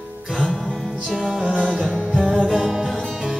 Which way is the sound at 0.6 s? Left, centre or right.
Centre.